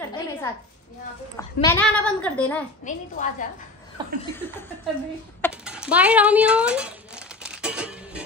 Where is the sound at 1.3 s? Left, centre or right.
Centre.